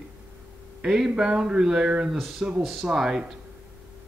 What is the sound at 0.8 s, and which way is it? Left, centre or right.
Speech, centre.